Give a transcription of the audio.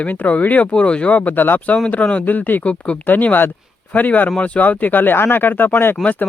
મિત્રો, વિડીયો પૂરો જોવા બદલ આપ સૌ મિત્રોનો દિલથી ખૂબ ખૂબ ધન્યવાદ. ફરીવાર મળશું આવતીકાલે આના કરતાં પણ એક મસ્ત.